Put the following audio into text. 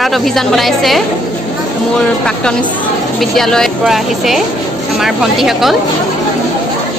ভাৰত অভিযান বনাইছে। মোৰ প্ৰাক্তন বিদ্যালয়ৰ পৰা আহিছে আমাৰ ভণ্টিসকল।